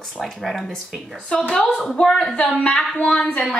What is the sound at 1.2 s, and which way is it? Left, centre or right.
Speech, left.